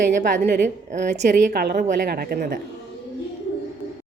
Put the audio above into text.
കഴിഞ്ഞപ്പോൾ അതിനൊരു ചെറിയ കളറ് പോലെ കിടക്കുന്നത്.